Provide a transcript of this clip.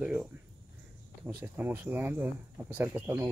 Entonces estamos sudando, a pesar que está nublado.